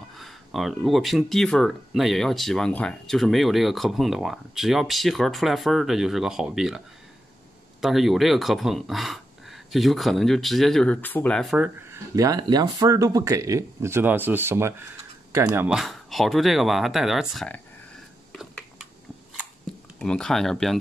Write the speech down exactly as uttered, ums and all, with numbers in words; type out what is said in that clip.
啊，如果评低分那也要几万块，就是没有这个磕碰的话，只要批核出来分，这就是个好币了。但是有这个磕碰啊，就有可能就直接就是出不来分，连连分都不给，你知道是什么概念吗？好处这个吧，还带点彩。我们看一下边。